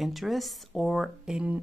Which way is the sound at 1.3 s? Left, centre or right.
Centre.